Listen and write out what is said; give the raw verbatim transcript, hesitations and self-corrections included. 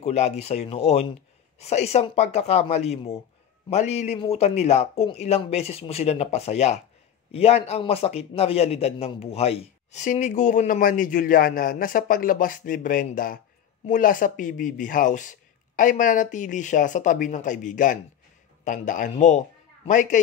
Ko lagi sa'yo noon, sa isang pagkakamali mo, malilimutan nila kung ilang beses mo sila napasaya. Yan ang masakit na realidad ng buhay. Siniguro naman ni Juliana na sa paglabas ni Brenda mula sa P B B House ay mananatili siya sa tabi ng kaibigan. Tandaan mo, may